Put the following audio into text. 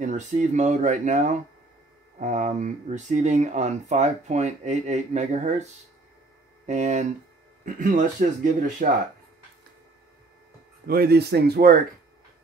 In receive mode right now, receiving on 5.88 megahertz, and let's just give it a shot. The way these things work,